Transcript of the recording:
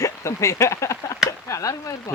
தொப்பையா? எல்லாருக்குமே இருக்கும்.